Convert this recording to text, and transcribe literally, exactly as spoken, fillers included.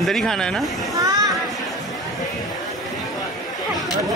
अंदर ही खाना है ना? हाँ।